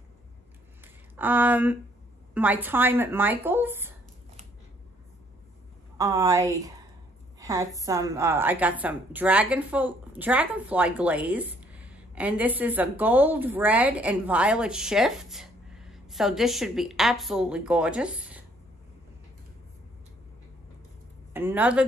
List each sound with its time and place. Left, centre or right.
1.1 s a woman's voice: centre
5.9 s a woman's voice: centre
7.3 s a sound: centre
7.8 s a woman's voice: centre
21.3 s a woman's voice: centre